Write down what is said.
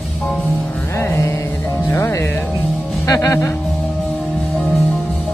All right, enjoy it.